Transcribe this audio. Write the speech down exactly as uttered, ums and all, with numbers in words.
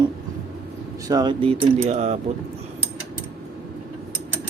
Sakit dito, hindi aabot.